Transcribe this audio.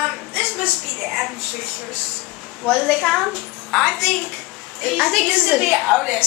This must be the Adams Sisters. What is it called? I think these used to be Otis.